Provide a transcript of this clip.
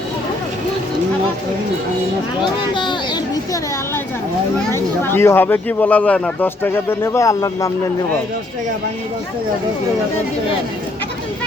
এর ভিতরে আল্লাহ জানে। কি হবে কি বলা যায় না। 10 টাকাতে নেবা, আল্লাহর নাম নিয়ে নেবা। 10 টাকা ভাঙি, 10 টাকা, 10 টাকা, 10 টাকা।